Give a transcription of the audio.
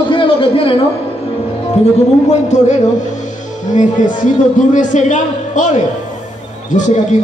Tiene lo que tiene, ¿no? Pero como un buen torero, necesito tú ese gran ole. Yo sé que aquí